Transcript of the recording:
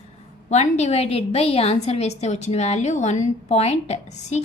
1 divided by ఈ answer వేస్తే వచ్చిన వాల్యూ 1.6.